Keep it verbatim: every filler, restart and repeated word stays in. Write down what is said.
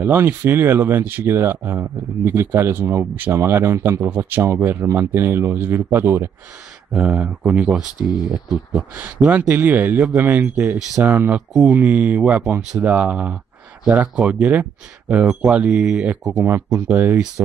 A ogni fine livello ovviamente ci chiederà eh, di cliccare su una pubblicità, magari ogni tanto lo facciamo per mantenere lo sviluppatore eh, con i costi e tutto. Durante i livelli ovviamente ci saranno alcuni weapons da, da raccogliere, eh, quali, ecco, come appunto avete visto.